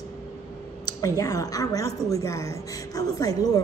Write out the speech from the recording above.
And y'all, I wrestled with God. I was like, Lord,